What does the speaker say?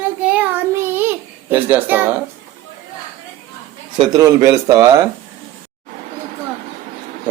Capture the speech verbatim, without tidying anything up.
Army. పేల్చేస్తావా? శత్రువులు పేలుస్తావా?